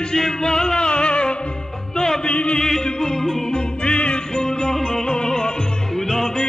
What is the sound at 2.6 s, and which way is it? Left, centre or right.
Music, left.